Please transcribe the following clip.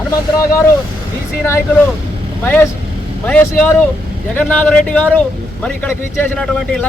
హనుమంతరావు గారు, బీసీ నాయకులు మహేష్ గారు, జగన్నాథ రెడ్డి గారు, మరి ఇక్కడికి విచ్చేసినటువంటి.